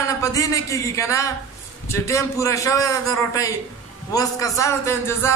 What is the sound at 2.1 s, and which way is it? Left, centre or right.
Speech, centre.